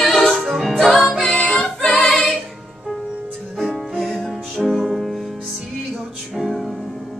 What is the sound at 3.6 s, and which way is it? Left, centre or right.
Music, centre.